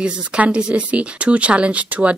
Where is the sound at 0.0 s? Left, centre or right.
Right.